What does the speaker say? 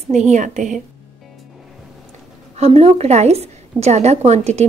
नहीं आते हैं। हम लोग राइस ज़्यादा क्वांटिटी